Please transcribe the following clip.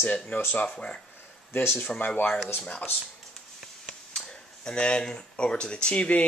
That's it, no software. This is for my wireless mouse. And then over to the TV.